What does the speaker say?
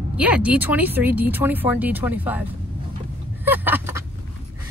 Yeah, D23, D24, and D25.